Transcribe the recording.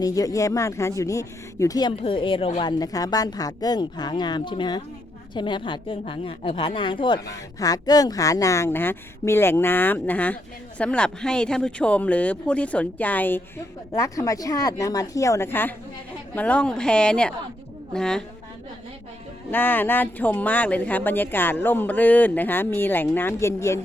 นี่เยอะแยะมากนะคะอยู่นี่อยู่ที่อำเภอเอราวัณนะคะ บ้านผาเกิ้งผางามใช่ไหมฮะใช่ไหมฮะผาเกิ้งผางามเออผานางโทษ ผาเกิ้งผานางนะคะมีแหล่งน้ำนะคะสำหรับให้ท่านผู้ชมหรือผู้ที่สนใจ รักธรรมชาตินะมาเที่ยวนะคะ มาล่องแพเนี่ย นะคะ น่าชมมากเลยนะคะ บรรยากาศร่มรื่นนะคะ มีแหล่งน้ำเย็นๆ